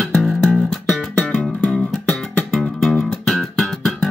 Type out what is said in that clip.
(no speech)